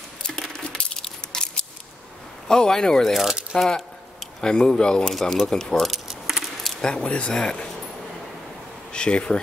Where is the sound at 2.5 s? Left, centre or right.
Centre.